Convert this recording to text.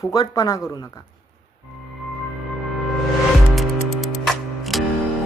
फुकटपणा करू नका.